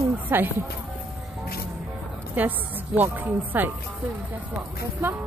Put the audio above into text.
Inside. Just walk inside. So you just walk first lah.